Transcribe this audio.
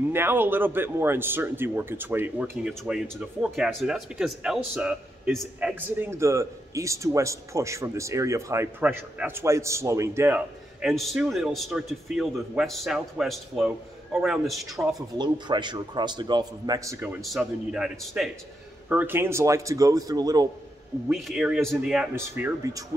Now a little bit more uncertainty working its way into the forecast, and that's because Elsa is exiting the east to west push from this area of high pressure. That's why it's slowing down. And soon it'll start to feel the west-southwest flow around this trough of low pressure across the Gulf of Mexico and southern United States. Hurricanes like to go through little weak areas in the atmosphere between.